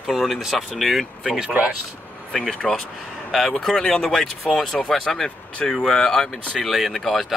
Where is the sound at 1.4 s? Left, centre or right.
Right.